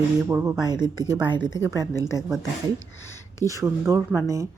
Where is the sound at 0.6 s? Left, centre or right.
Right.